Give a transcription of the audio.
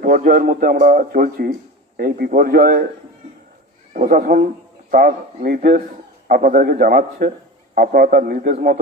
বিপর্যয়ের মধ্যে আমরা চলছি। এই বিপর্যয়ে প্রশাসন তার নির্দেশ আপনাদেরকে জানাচ্ছে, আপনারা তার নির্দেশ মতো।